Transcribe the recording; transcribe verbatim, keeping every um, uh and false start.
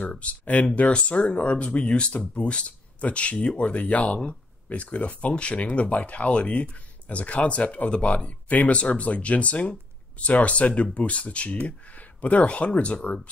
Herbs. And there are certain herbs we use to boost the qi or the yang, basically the functioning, the vitality as a concept of the body. Famous herbs like ginseng are said to boost the qi, but there are hundreds of herbs.